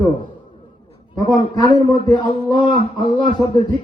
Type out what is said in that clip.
তখন কানের মধ্যে আল্লাহ আল্লাহ শব্দের।